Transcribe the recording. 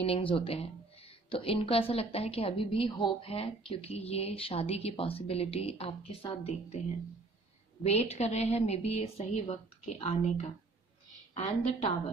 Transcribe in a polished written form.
Meanings होते हैं। तो इनको ऐसा लगता है कि अभी भी होप है, क्योंकि ये शादी की पॉसिबिलिटी आपके साथ देखते हैं, वेट कर रहे हैं मे बी ये सही वक्त के आने का। And the tower.